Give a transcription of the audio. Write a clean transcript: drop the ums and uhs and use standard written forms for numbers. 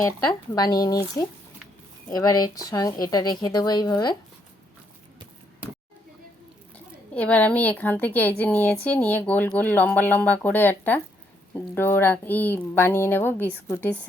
একটা বানিয়ে নিয়েছি। এবার এর সঙ্গে এটা রেখে দেবো এইভাবে। এবার আমি এখান থেকে এই যে নিয়েছি, নিয়ে গোল গোল লম্বা লম্বা করে একটা ডো বানিয়ে নেব বিস্কুটের।